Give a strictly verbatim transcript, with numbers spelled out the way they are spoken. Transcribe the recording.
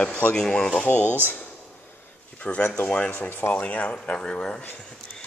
By plugging one of the holes, you prevent the wine from falling out everywhere.